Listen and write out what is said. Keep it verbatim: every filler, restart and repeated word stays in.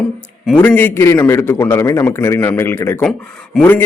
முருங்கைக்கீரை நம்ம எடுத்துக்கொண்டாலுமே நமக்கு நிறைய நன்மைகள் கிடைக்கும். முருங்கை.